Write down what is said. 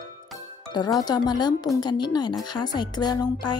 เดี๋ยวเราจะมาเริ่มปรุงกันนิดหน่อยนะคะ ใส่เกลือลงไป